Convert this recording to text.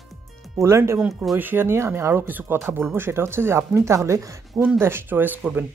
Poland এবং Croatia নিয়ে আমি আরও কিছু কথা বলবো, সেটা হচ্ছে যে আপনি তাহলে কোন দেশ চয়েস করবেন।